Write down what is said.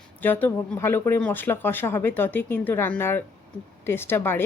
যত ভালো করে মশলা কষা হবে ততই কিন্তু রান্নার টেস্টটা বাড়ে।